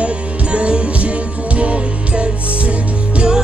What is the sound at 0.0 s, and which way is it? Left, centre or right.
Music, right.